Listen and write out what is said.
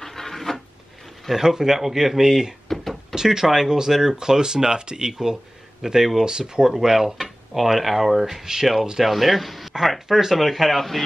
And hopefully that will give me two triangles that are close enough to equal that they will support well on our shelves down there. All right, first I'm going to cut out the